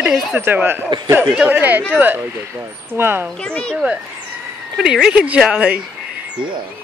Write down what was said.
Has to do it. Do it, Dad, do it. Wow. Do it. What do you reckon, Charlie? Yeah.